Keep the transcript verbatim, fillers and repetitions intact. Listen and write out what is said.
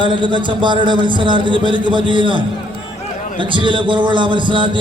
തച്ചമ്പാറയുടെ മത്സരാർത്ഥിക്ക് പരിക്ക് പറ്റിയതിനാൽ അഞ്ച് കിലോ കുറവുള്ള മത്സരാർത്ഥി.